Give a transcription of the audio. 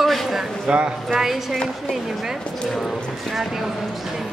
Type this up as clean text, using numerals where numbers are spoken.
За. За, энэ шагнал нь юм байна. За, тэгээ өргөмжлөл.